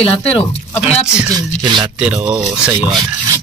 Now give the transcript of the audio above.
हिलाते रहो, अपने आप सीख जाएगी। हिलाते रहो, सही बात है।